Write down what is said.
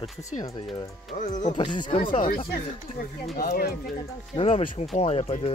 Pas de souci, hein, on passe juste comme ça. Ah ouais, non, non, mais je comprends, il n'y a pas de.